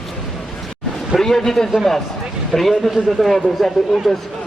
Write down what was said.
Приєднуйтесь до нас, приєднуйтесь до того, аби взяти участь.